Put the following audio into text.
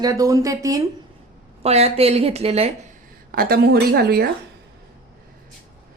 2 ते 3 पळ्या तेल घेतलेलं आहे. आता मोहरी घालूया.